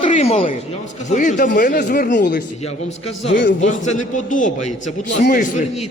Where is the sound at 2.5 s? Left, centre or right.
Left.